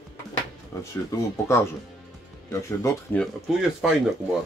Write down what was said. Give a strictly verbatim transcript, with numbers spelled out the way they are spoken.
Znaczy, tu pokażę. Jak się dotknie, a tu jest fajny akumulator.